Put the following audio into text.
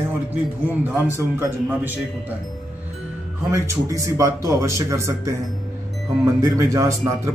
और इतनी धूमधाम से उनका जन्माभिषेक होता है। हम एक छोटी सी बात तो अवश्य कर सकते हैं। हम मंदिर में जहां स्नात्र